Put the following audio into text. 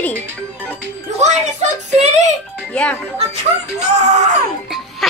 You're going to Soak City? Yeah. Oh, come on!